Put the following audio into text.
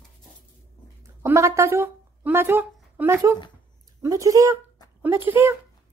엄마 갖다 줘. 엄마 줘. 엄마 줘. 엄마 주세요. 엄마 주세요.